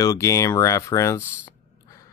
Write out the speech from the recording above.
Game reference.